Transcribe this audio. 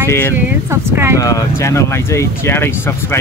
Share, subscribe. च्यानललाई चाहिँ च्याडै subscribe.